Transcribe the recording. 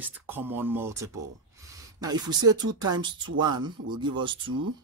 Common multiple. Now, if we say 2 times 1 will give us 2.